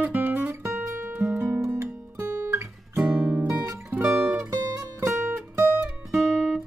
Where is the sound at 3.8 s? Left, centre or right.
Right.